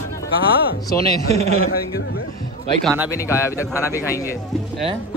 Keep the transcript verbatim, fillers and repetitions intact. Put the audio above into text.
कहाँ सोने। खाएंगे भाई, खाना भी नहीं खाया अभी तक, खाना भी खाएंगे। हैं?